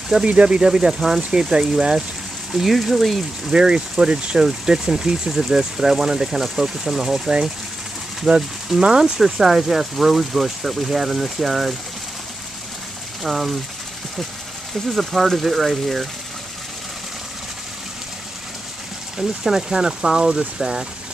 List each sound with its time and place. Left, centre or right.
0.1 s speech: centre
2.5 s speech: centre
3.5 s speech: centre
13.2 s speech: centre
14.9 s speech: centre
19.1 s speech: centre